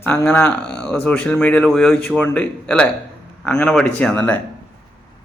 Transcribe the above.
അങ്ങനെ സോഷ്യൽ മീഡിയയിൽ ഉപയോഗിച്ചുകൊണ്ട് അല്ലേ, അങ്ങനെ പഠിച്ചതാണല്ലേ?